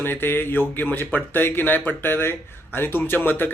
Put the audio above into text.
आहे ते योग्य म्हणजे पटतंय की नाही पटतंय आणि तुमच्या मतं.